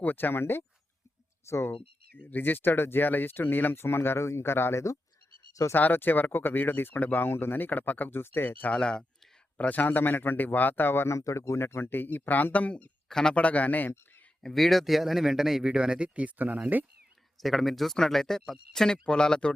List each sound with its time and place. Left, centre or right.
0.0 s speech: left
1.5 s speech: left
2.2 s speech: left
5.7 s speech: left
8.7 s speech: centre
9.6 s speech: left
13.1 s speech: centre
13.3 s speech: left
14.4 s speech: centre
15.6 s speech: centre
17.4 s speech: centre